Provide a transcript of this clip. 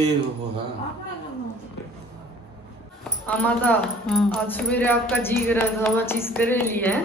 वो था। हाँ माता, आज सवेरे आपका जी कर रहा था, वो चीज करे ली है।